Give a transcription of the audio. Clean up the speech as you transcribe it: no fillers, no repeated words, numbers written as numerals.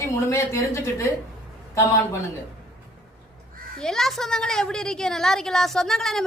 முழுமையா தெரிஞ்சுக்கிட்டு கமெண்ட் பண்ணுங்க. எல்லா சொந்தங்களும் எப்படி இருக்கீங்க? நல்லா இருக்கீங்களா? சொந்தங்களை நம்ம.